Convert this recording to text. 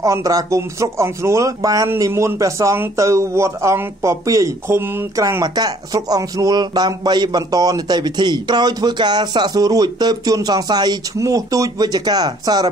អន្តរាគមន៍ស្រុកអង្គស្នួលបាននិមន្តព្រះសង្ឃទៅវត្តអង្គពពាយឃុំក្រាំងមកៈស្រុកអង្គស្នួលដើម្បីបន្តនីតិវិធី។ ក្រោយធ្វើការសាកសួររួចទើបជនសង្ស័យឈ្មោះទូចវិជ្ជការសារ